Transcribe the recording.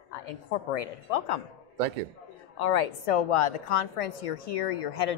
Incorporated. Welcome. Thank you. All right, so the conference, you're here, you're headed